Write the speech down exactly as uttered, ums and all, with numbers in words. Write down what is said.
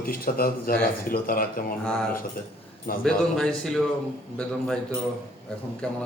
প্রতিষ্ঠাতা যারা হ্যাঁ, ছিল তারা কেমন আর আপনার সাথে নাচ বেদন ভাই ছিল, বেদন ভাই তো এখন কেমন।